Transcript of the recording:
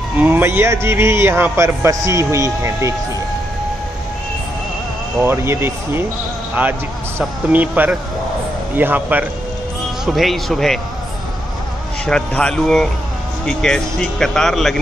मैया जी भी यहाँ पर बसी हुई हैं, देखिए। और ये देखिए आज सप्तमी पर यहाँ पर सुबह ही सुबह श्रद्धालुओं की कैसी कतार लगने।